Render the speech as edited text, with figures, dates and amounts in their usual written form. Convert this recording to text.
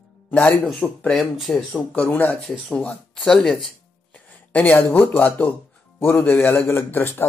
નારીનો શું પ્રેમ છે, શું કરુણા છે, શું વાત્સલ્ય છે, એની અદ્ભુત વાતો ગુરુદેવે અલગ અલગ દ્રષ્ટાંત.